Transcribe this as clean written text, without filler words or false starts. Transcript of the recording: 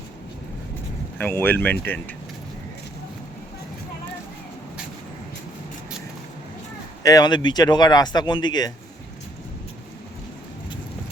এবং well maintained. এই আমাদের বিচে ঢোকার রাস্তা কোন দিকে?